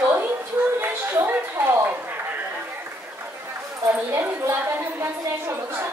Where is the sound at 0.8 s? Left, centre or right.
Right.